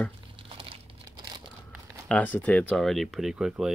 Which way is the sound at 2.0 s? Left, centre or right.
Centre.